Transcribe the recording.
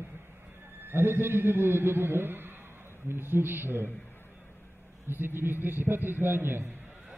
Avec Vénus de Beaumont, une souche qui s'est illustrée chez Patrice Bagne.